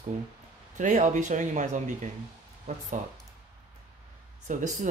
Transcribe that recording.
School. Today I'll be showing you my zombie game. Let's start. So this is